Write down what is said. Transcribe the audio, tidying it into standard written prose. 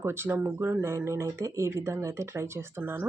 వచ్చిన ముగ్గురు నేనైతే ఈ విధంగా అయితే ట్రై చేస్తున్నాను.